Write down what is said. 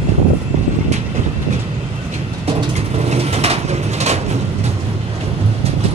(no speech)